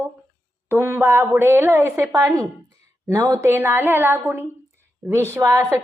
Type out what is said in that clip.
तुंबा बुडेल ऐसे पाणी नव्हते नाल्या लागुणी. विश्वास.